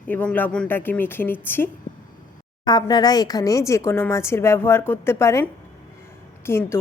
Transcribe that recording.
এবং লবণটাকে মেখে নিচ্ছি। আপনারা এখানে যে কোনো মাছের ব্যবহার করতে পারেন, কিন্তু।